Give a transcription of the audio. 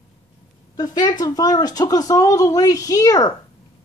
The Phantom Virus took us all the way here!